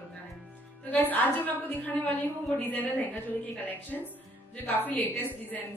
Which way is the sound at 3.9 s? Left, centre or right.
Left.